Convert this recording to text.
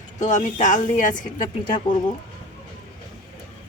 তো আমি তাল দিয়ে আজকে একটা পিঠা করব।